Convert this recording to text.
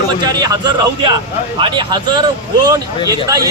कर्मचारी हजर राहू द्या आणि हजर होऊन एकदा.